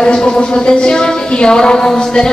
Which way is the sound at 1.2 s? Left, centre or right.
Left.